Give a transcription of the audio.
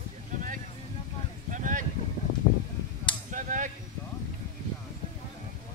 Przemek! Przemek! Przemek!